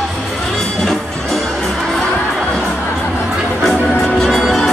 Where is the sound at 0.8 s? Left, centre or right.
Centre.